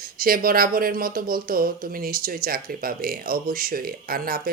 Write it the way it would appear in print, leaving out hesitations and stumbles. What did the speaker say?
সে বরাবরের মতো বলতো, তুমি নিশ্চয়ই চাকরি পাবে, অবশ্যই, আর না।